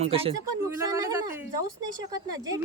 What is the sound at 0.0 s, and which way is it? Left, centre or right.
Speech, right.